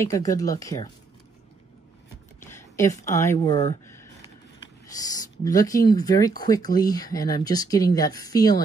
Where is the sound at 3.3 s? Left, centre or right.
Left.